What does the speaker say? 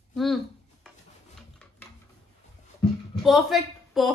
Perfect.